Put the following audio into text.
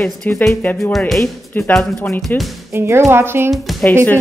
It's Tuesday, February 8th, 2022. And you're watching Pacers.